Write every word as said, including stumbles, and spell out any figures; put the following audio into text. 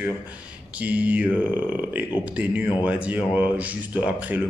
Qui euh, est obtenue, on va dire, juste après le